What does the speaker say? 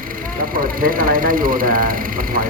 จะเปิดเช็คอะไรได้อยู่แต่มันถอย